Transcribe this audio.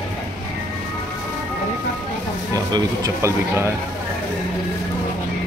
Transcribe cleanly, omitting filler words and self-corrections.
यहाँ पे भी कुछ चप्पल बिक रहा है।